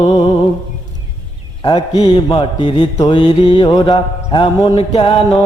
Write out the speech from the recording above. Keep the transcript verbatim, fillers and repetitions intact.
একই মাটির তৈরি ওরা এমন কেন?